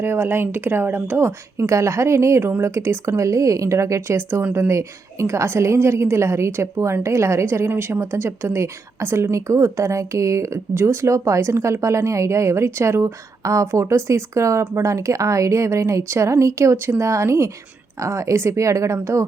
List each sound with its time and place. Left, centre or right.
0.0 s a woman's voice: right